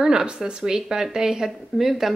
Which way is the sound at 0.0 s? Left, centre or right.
Centre.